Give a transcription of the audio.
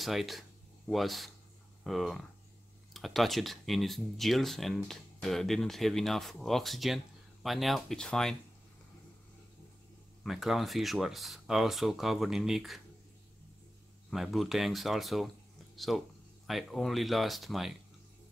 Was attached in its gills and didn't have enough oxygen, but now it's fine. My clownfish was also covered in leak, my blue tanks also, so I only lost my